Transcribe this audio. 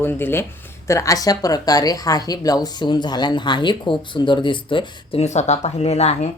दिले. तर अशा प्रकारे हाही ब्लाऊज शिवून झाला आणि हाही खूप सुंदर दिसतोय, तुम्ही स्वतः पाहिलेला आहे.